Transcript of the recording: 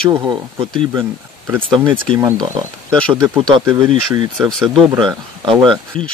Чого потрібен представницький мандат? Те, що депутати вирішують, це все добре, але більше.